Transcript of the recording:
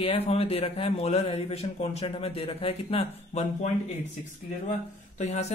Kf हमें दे रखा है, molar elevation constant हमें दे रखा है कितना, 1.86। क्लियर हुआ। तो यहाँ से